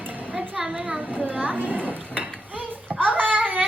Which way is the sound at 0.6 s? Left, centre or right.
Right.